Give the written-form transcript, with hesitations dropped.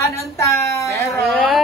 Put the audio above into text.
Unta. Pero.